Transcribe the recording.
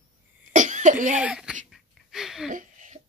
Weg.